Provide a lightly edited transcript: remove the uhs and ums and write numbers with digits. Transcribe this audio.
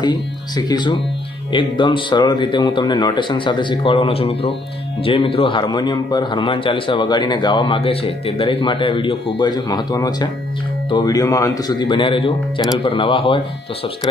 શીખીશું. એકદમ સરળ રીતે હું તમને નોટેશન સાથે શીખવાડવાનો છું મિત્રો. જે મિત્રો હાર્મોનિયમ પર હનુમાન ચાલીસા વગાડીને ગાવા માગે છે તે દરેક માટે આ વિડીયો ખૂબ જ મહત્વનો છે, તો વિડીયોમાં અંત સુધી બન્યા રહેજો. ચેનલ પર નવા હોય તો સબસ્ક્રાઈબ.